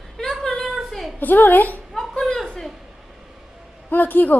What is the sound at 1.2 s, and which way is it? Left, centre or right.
Speech, left.